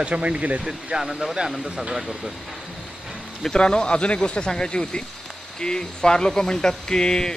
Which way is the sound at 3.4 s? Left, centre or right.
Centre.